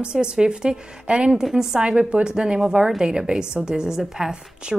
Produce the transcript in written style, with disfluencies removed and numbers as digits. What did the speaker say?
CS50, and inside we put the name of our database. So this is the path to